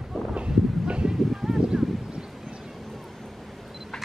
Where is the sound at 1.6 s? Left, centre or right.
Centre.